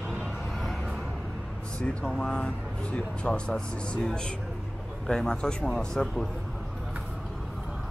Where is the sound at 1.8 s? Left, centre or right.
Left.